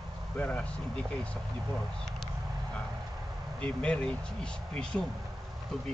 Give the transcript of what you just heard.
Whereas in the case of divorce, the marriage is presumed to be